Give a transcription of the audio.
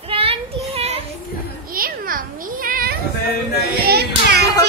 Aunty है, ये mummy है, ये।